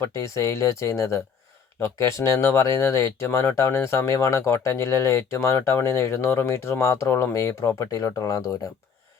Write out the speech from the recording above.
Property sale ചെയ്യുന്നത്. Location എന്ന് പറയുന്നത് ഏറ്റുമാനൂർ ടൗണിന് സമീപമാണ്. കോട്ടയം ജില്ലയിലെ ഏറ്റുമാനൂർ ടൗണിൽ നിന്ന് 700 മീറ്റർ മാത്രമുള്ളൂ ഈ പ്രോപ്പർട്ടിയിലോട്ടുള്ള ദൂരം.